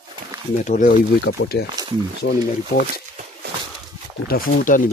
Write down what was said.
Imetolewa hivyo ikapotea. So nimeripoti kutafuta.